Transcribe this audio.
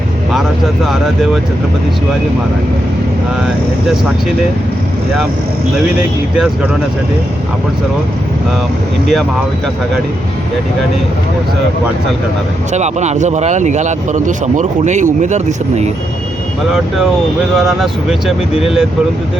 महाराष्ट्राचा आराध्यदैवत छत्रपती शिवाजी महाराज यांच्या साक्षीने या नवीन एक इतिहास घडवण्यासाठी आपण सर्व इंडिया महाविकास आघाडी या ठिकाणी पुढचं वाटचाल करणार आहे. साहेब, आपण अर्ज भरायला निघालात, परंतु समोर कोणीही उमेदवार दिसत नाही. मला वाटतं उमेदवारांना शुभेच्छा मी दिलेल्या आहेत, परंतु ते